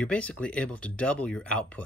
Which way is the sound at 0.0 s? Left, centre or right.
Centre.